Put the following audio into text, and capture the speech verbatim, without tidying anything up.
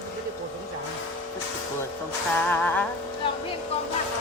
ไม่ได้ปวดสงสาร ก็สิปวดสงสาร ลองเพลงกองผ้า